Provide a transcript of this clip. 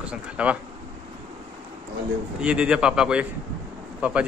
पसंद खा वा। तो ये दे दिया पापा को एक, पापा जी।